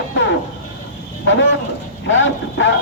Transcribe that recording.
म्हणून ह्या.